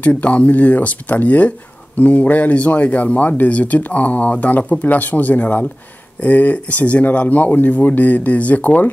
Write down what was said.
Études en milieu hospitalier, nous réalisons également des études dans la population générale et c'est généralement au niveau des écoles.